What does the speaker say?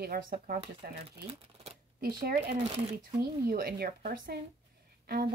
Or subconscious energy, the shared energy between you and your person, and